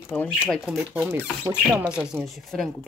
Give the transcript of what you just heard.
Pão, a gente vai comer pão mesmo. Vou tirar umas asinhas de frango.